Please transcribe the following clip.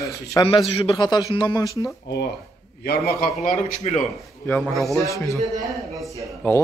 Hammasi shu bir qator shundanmi shundan? Ova. Yarma kapıları 3 milyon. Yarma kapılar 3 milyon. Rossiyadan.